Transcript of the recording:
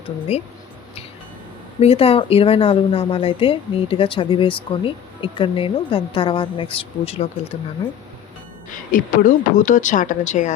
మిగతా 24 నామాలు అయితే నీట్గా చదివేసుకొని ఇక్కడ నేను దాని తర్వాత నెక్స్ట్ పూజలోకి వెళ్తున్నాను. ఇప్పుడు భూతోచ్చాటన చేయాలి.